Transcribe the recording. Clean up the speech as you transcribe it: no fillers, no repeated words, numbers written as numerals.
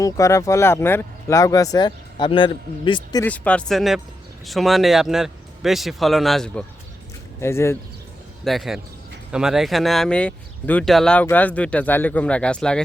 করার ফলে আপনার লাউ গাছে আপনার 20-30% সমানে আপনার বেশি ফলন আসবো। এই যে দেখেন, আমার এখানে আমি দুইটা লাউ গাছ, দুইটা জালি কুমড়া গাছ লাগাইছি।